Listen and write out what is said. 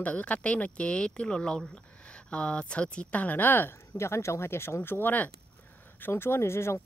Ntawm wb qab teb no ces twb laus laus txhawv txiv tag lawm na. Nco qab ntsoov hais tias soov ntsuab na, soov ntsuab nws zoo zoo.